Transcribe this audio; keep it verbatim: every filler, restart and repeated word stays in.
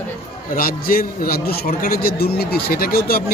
রাজ্যের রাজ্য সরকারের যে দুর্নীতি, সেটাকেও তো আপনি।